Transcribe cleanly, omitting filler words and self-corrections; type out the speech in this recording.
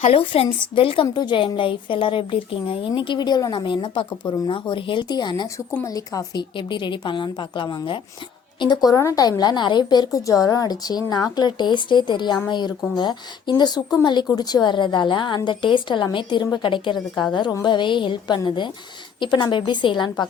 Hello friends, welcome to Jayam life. எல்லோரும் எப்படி இருக்கீங்க? இன்றைக்கி வீடியோவில் நம்ம என்ன பார்க்க போகிறோம்னா, ஒரு ஹெல்த்தியான சுக்குமல்லி காஃபி எப்படி ரெடி பண்ணலான்னு பார்க்கலாம் வாங்க. இந்த கொரோனா டைமில் நிறைய பேருக்கு ஜுரம் அடித்து நாக்கில் டேஸ்ட்டே தெரியாமல் இருக்குங்க. இந்த சுக்குமல்லி குடிச்சு வர்றதால அந்த டேஸ்ட் எல்லாமே திரும்ப கிடைக்கிறதுக்காக ரொம்பவே ஹெல்ப் பண்ணுது. இப்போ நம்ம எப்படி செய்யலான்னு பார்க்கலாம்.